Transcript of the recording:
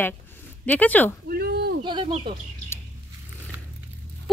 দেখেছো? তোদের মতো।